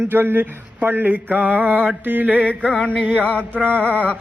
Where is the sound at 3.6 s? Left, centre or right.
Right.